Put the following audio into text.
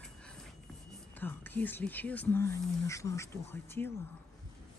Так, если честно, не нашла, что хотела.